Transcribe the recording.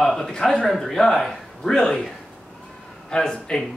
But the Kizer M3i really has a